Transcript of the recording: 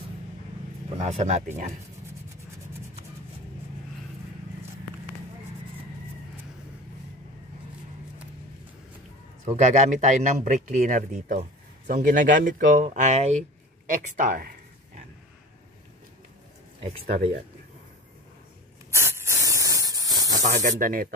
Punasan natin yan. So gagamit tayo ng brake cleaner dito. So ang ginagamit ko ay X-Star. Yan. X-Star yan. Napakaganda nito.